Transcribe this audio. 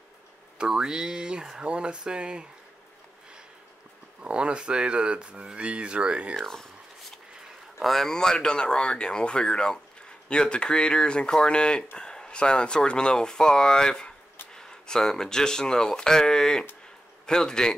3, I want to say. I want to say that it's these right here. I might have done that wrong again. We'll figure it out. You got the Creators Incarnate, Silent Swordsman level 5, Silent Magician level 8, Penalty Tank.